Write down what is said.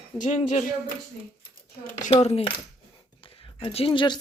Джинджер. Чи обычный? Чорний. Чорний. А джинджер.